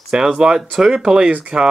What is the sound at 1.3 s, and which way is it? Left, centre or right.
Speech, right.